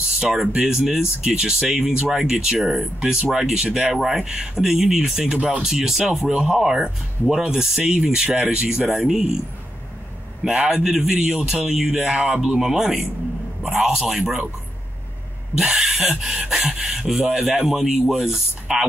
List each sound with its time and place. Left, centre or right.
0.0 s speech: centre
10.4 s speech: centre
15.5 s speech: centre